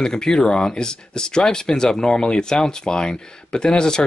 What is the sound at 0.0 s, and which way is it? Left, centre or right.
Speech, centre.